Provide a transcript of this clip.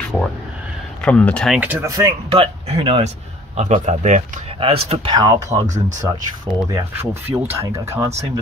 For it from the tank to the thing, but who knows? I've got that there. As for power plugs and such for the actual fuel tank, I can't seem to